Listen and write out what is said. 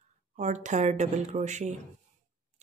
और third double crochet.